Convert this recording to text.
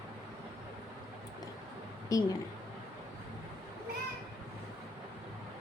ഇങ്ങനെ.